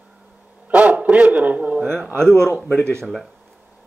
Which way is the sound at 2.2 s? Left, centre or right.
Centre.